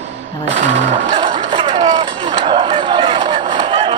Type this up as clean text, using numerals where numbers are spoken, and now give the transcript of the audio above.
I like him.